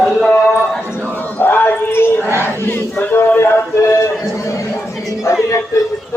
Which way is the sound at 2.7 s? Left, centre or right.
Left.